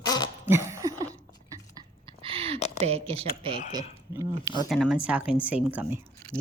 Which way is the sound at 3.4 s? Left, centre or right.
Centre.